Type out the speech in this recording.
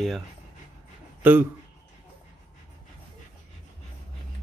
4.